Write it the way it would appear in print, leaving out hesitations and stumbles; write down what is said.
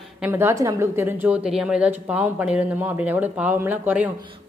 நம்ம ஏதாச்சும் நம்மளுக்கு தெரிஞ்சோ தெரியாமல் ஏதாச்சும் பாவம் பண்ணியிருந்தோமோ அப்படின்னா கூட பாவம்லாம் குறையும்.